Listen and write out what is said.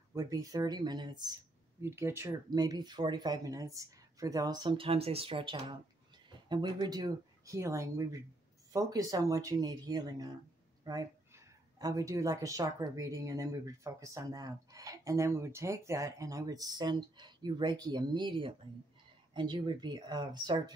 would be 30 minutes. You'd get your maybe 45 minutes for those. Sometimes they stretch out. And we would do healing. We would focus on what you need healing on, right? I would do like a chakra reading, and then we would focus on that. And then we would take that, and I would send you Reiki immediately. And you would be start.